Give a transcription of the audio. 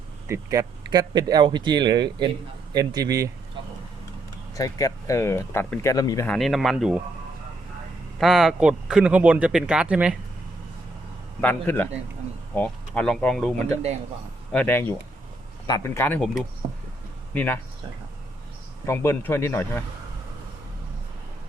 ติดแก๊สแก๊สเป็น LPG หรือ NGV ครับผม ใช้แก๊สเออตัดเป็นแก๊สแล้วมีปัญหานี่น้ำมันอยู่ ถ้ากดขึ้นข้างบนจะเป็นก๊าซใช่ไหม ดันขึ้นเหรอ แดงอันนี้ อ๋อเอาลองดูมันจะ แดงหรือเปล่าครับ เออแดงอยู่ ตัดเป็นก๊าซให้ผมดู นี่นะ ใช่ครับ ต้องเบิ้ลช่วยนิดหน่อยใช่ไหม